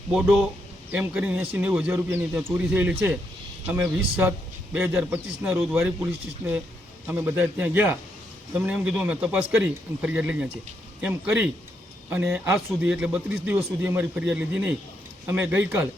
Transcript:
બોડો એમ કરીને 80-90 હજાર રૂપિયાની ત્યાં ચોરી થયેલી છે. અમે 20/7/2025ના રોજ વારી પોલીસ સ્ટેશને અમે બધા ત્યાં ગયા. તમને એમ કીધું, અમે તપાસ કરી અને ફરિયાદ લઈ ગયા છે. એમ કરી અને આજ સુધી, એટલે 32 દિવસ સુધી અમારી ફરિયાદ લીધી નહીં. અમે ગઈકાલ.